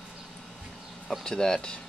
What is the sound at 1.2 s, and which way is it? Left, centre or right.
Speech, centre.